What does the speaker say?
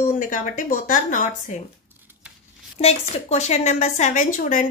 ఉంది కాబట్టి both are not same. Next question number 7 చూడండి.